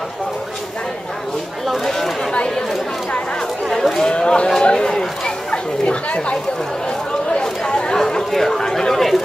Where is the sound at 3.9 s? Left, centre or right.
Left.